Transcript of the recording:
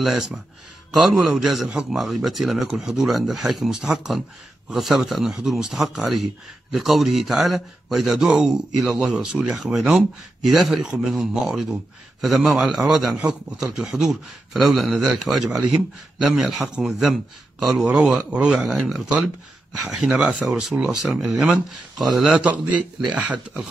لا يسمع. قالوا ولو جاز الحكم مع غيبته لم يكن الحضور عند الحاكم مستحقا، وقد ثبت أن الحضور مستحق عليه لقوله تعالى: وإذا دعوا إلى الله ورسوله يحكم بينهم إذا فريق منهم معرضون، فذمهم على الإعراض عن الحكم وترك الحضور، فلولا أن ذلك واجب عليهم لم يلحقهم الذم. قالوا وروي عن علي بن أبي طالب حين بعث رسول الله صلى الله عليه وسلم إلى اليمن قال: لا تقضي لأحد.